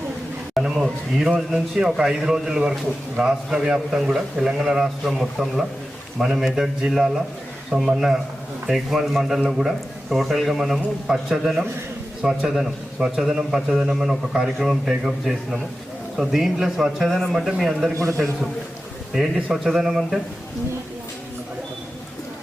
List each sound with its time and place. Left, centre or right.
0.5 s a man's voice: centre
17.9 s a man's voice: right
19.1 s a man's voice: centre